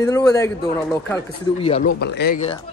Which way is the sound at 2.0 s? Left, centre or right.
Left.